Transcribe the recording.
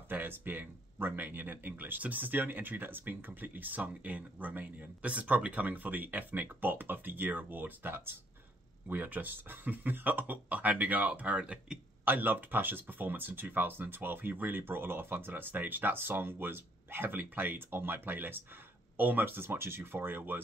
Theirs being Romanian and English. So this is the only entry that has been completely sung in Romanian. This is probably coming for the Ethnic Bop of the Year award that we are just handing out, apparently. I loved Pasha's performance in 2012. He really brought a lot of fun to that stage. That song was heavily played on my playlist, almost as much as Euphoria was.